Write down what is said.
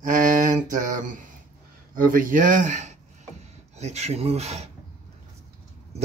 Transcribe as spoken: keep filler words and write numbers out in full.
And um, over here, let's remove.